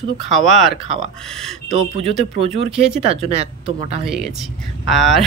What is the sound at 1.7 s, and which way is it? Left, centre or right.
Speech, right.